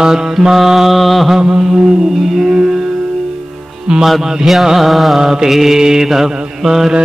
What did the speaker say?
ആത്മാഹം മധ്യാതേത.